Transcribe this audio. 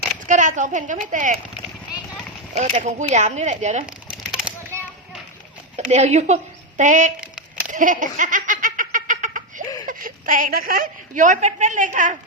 กระดาษสองแผ่นก็ไม่แตก เออแต่ของครูหยามนี่แหละเดี๋ยวนะ เดี๋ยวอยู่แตก แตก แตกนะคะย้อยเป็ดๆเลยค่ะ